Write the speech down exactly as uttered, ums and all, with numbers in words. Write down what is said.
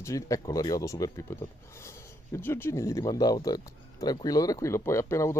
Eccolo, è arrivato Super Pippo intanto. Il Giorgini gli rimandava tranquillo tranquillo, poi appena avuto